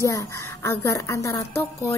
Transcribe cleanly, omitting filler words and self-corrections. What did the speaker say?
Agar antara toko